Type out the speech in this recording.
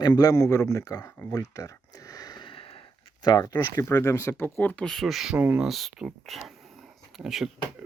Емблему виробника Вольтер. Так, трошки пройдемося по корпусу. Що у нас тут? Значить,